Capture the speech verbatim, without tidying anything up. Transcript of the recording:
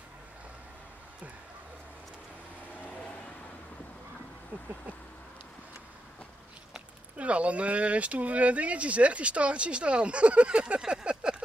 Dat is wel een uh, stoer dingetje zeg, die staart zien staan.